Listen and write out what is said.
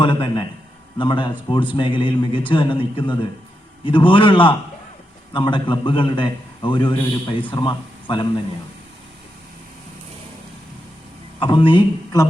പോലെ തന്നെ നമ്മുടെ സ്പോർട്സ് മേഖലയിൽ മികച്ചു തന്നെ നിൽക്കുന്നത് ഇതുപോലുള്ള നമ്മുടെ ക്ലബ്ബുകളുടെ ഓരോരോ പരിശ്രമ ഫലം തന്നെയാണ്. അപ്പം ഈ ക്ലബ്.